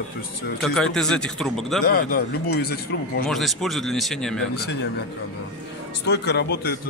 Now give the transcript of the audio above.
То есть какая-то из этих трубок, да? Да, да, любую из этих трубок можно использовать для несения аммиака. Для несения аммиака, да. Стойка работает.